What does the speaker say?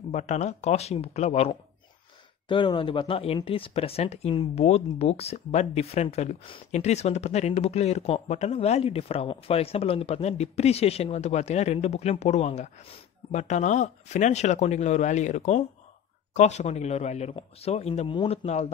But ஆனால் costing புக்கில் வரும். தேர்ட் ஒன்று வந்து பார்த்தீங்கன்னா entries present in both books but different value. Entries வந்து பார்த்தீங்கன்னா ரெண்டு புக்லேயும் இருக்கும், பட் ஆனால் வேல்யூ டிஃபர் ஆகும். ஃபார் எக்ஸாம்பிள் வந்து பார்த்தீங்கன்னா டிப்ரிசியேஷன் வந்து பார்த்தீங்கன்னா ரெண்டு புக்லேயும் போடுவாங்க, பட் ஆனால் ஃபினான்ஷியல் அக்கௌண்டிங்கில் ஒரு வேல்யூ இருக்கும், காஸ்ட் அக்கௌண்டிங்கில் ஒரு வேல்யூ இருக்கும். ஸோ இந்த மூணு நாள்.